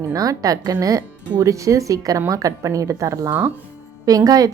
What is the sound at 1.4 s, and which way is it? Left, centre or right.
A woman's voice, right.